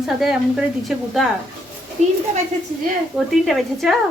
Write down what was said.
সাথে এমন করে দিচ্ছে গুতা। তিনটা বেছেছি যে। ও তিনটা বেছেছ?